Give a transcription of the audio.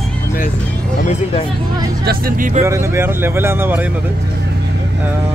Amazing. Thanks. Justin Bieber. പറയുന്നത് വേറെ ലെവലാന്നാ പറയുന്നത്.